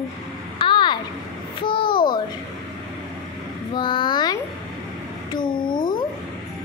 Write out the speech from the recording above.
R 4. 1, 2.